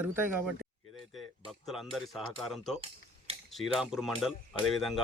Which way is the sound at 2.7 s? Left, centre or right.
Right.